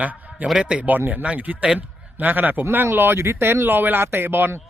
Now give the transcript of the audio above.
นะยังไม่ได้เตะบอลเนี่ยนั่งอยู่ที่เต็นท์นะขนาดผมนั่งรออยู่ที่เต็นท์รอเวลาเตะบอล